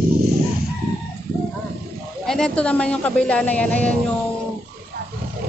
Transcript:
And ito naman yung kabila na yan. Ayan yung